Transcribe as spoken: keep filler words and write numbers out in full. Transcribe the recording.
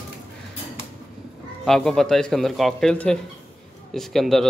आपको पता है इसके अंदर कॉकटेल थे, इसके अंदर।